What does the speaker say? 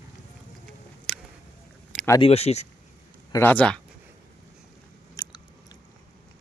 আদিবাসীর রাজা।